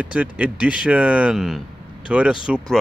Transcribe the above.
Limited edition Toyota Supra.